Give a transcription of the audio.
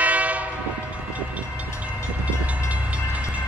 (no speech)